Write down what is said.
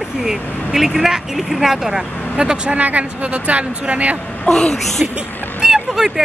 Όχι. Ειλικρινά, ειλικρινά τώρα. Θα το ξανά κάνεις αυτό το challenge, Ουρανία; Όχι. Τι απογοητεύτηκες;